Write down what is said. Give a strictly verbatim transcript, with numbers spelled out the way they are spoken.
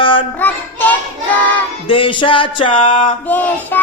प्रत्येक जण देशाच्या देशा.